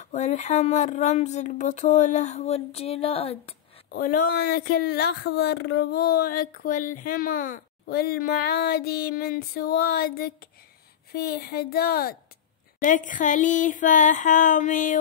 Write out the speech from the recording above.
والحمر رمز البطولة والجلاد، ولونك الأخضر ربوعك والحمى، والمعادي من سوادك في حداد. لك خليفة حامي.